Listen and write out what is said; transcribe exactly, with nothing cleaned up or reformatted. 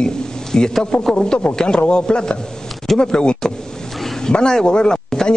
y está por corrupto porque han robado plata. Yo me pregunto, ¿van a devolver la montaña?